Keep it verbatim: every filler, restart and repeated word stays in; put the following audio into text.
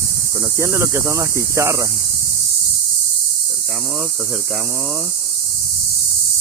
Conociendo lo que son las chicharras. Acercamos, acercamos.